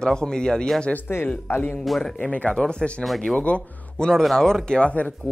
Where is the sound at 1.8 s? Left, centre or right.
Centre.